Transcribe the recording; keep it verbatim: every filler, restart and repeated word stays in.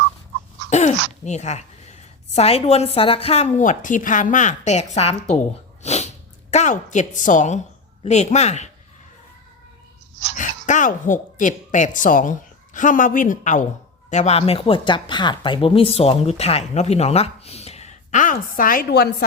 นี่ค่ะ สายด่วนสารคามงวดที่ผ่านมาแตกสามตัว เก้าเจ็ดสองเลขมา เก้าหกเจ็ดแปดสองเข้ามาวิ่นเอา แต่ว่าแม่ครัวจับผาดไปบ่มีสองอยู่ท้ายเนาะพี่น้องเนาะ อ้าวสายด่วน